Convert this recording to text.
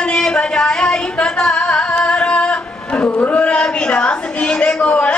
ने बजाया एक तारा, गुरु रविदास जी दे कोल।